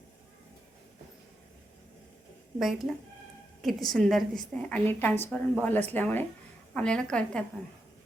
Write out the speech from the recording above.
बघितलं किती सुंदर दिसतंय आणि ट्रान्सपरंट बॉल असल्यामुळे आपल्याला कळतंय पण.